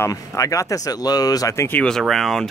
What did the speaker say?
I got this at Lowe's. I think he was around